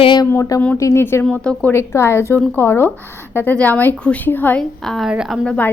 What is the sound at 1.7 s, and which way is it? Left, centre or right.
A woman's voice, left.